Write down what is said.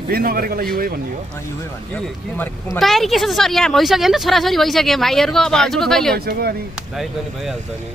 बिहे नगरेकोलाई युवै भन्ने हो। तयारी के छ त सर? यहाँ भइसक्यो नि त, छोराछोरी भइसक्यो भाइहरूको, अब हजुरको कहिले हो? भइसक्यो अनि। भाइको नि भइहाल्छ नि।